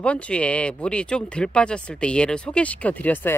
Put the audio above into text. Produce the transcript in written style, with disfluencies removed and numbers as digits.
저번 주에 물이 좀 덜 빠졌을 때 얘를 소개시켜 드렸어야.